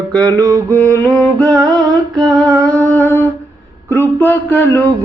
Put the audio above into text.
కలుగునుగాక, కృప కలుగు.